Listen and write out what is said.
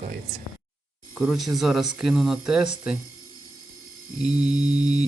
Коротше, зараз кину на тести і.